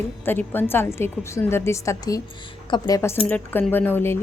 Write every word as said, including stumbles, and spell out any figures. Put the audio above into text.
तरी पण चालते, खूप सुंदर दिसतात ही कपड्यापासून लटकन बनवलेली.